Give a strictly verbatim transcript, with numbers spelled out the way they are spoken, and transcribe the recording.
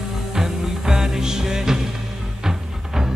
And we vanish.